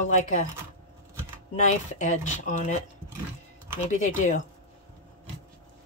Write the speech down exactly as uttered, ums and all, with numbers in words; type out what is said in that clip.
Like a knife edge on it. Maybe they do.